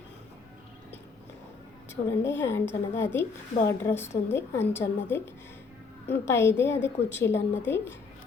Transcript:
చూడండి, హ్యాండ్స్ అన్నది అది బార్డర్ వస్తుంది, అంచు అన్నది పైది అది కుర్చీలు అన్నది.